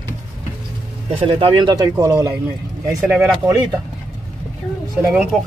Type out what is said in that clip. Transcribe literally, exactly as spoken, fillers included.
Que se le está viendo hasta el color ahí, miren. Y ahí se le ve la colita. Se le ve un poquito.